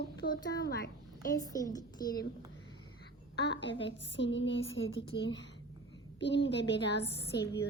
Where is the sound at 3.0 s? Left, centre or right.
Left.